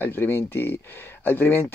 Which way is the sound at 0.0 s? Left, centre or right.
Left.